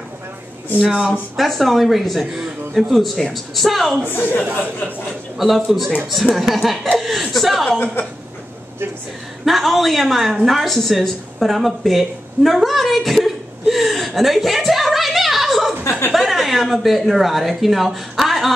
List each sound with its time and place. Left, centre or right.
0.7 s speech: centre
1.3 s speech: centre
4.1 s speech: left
5.4 s speech: centre
7.8 s speech: left
9.4 s a woman's voice: centre